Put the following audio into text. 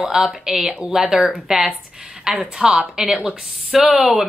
Up a leather vest as a top, and it looks so